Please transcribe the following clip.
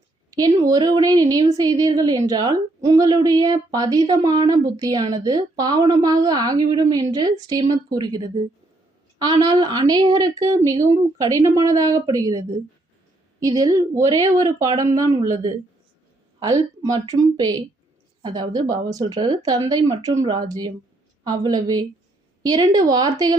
என் ஒருவனை நினைவு செய்தீர்கள் என்றால் உங்களுடைய பதிதமான புத்தியானது பாவனமாக ஆகிவிடும் என்று ஸ்ரீமத் கூறுகிறது. ஆனால் அநேகருக்கு மிகவும் கடினமானதாகப்படுகிறது. இதில் ஒரே ஒரு பாடம்தான் உள்ளது. அல்ப் மற்றும் பே, அதாவது பாபா சொல்றது தந்தை மற்றும் ராஜ்யம், அவ்வளவே. இரண்டு வார்த்தைகள்.